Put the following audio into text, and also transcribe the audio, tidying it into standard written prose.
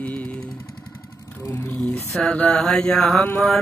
তুমি ছাড়া আমার।